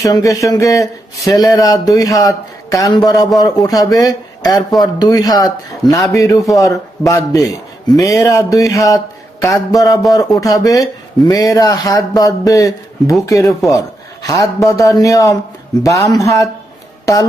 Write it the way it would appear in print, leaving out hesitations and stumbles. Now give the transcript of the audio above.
সঙ্গে সঙ্গে ছেলেরা দুই হাত কান বরাবর উঠাবে, এরপর দুই হাত নাভির উপর বাঁধবে। মেয়েরা দুই হাত কাঁধ বরাবর উঠাবে, মেয়েরা হাত বাঁধবে বুকের উপর। হাত বাঁধার নিয়ম, বাম হাত তালু।